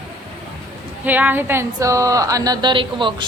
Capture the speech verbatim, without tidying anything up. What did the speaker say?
हे आहे त्यांचं अनदर एक वर्कशॉप.